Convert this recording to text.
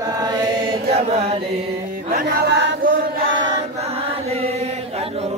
جمالي من هوى كل.